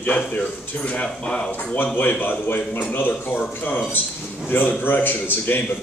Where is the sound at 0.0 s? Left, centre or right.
Left.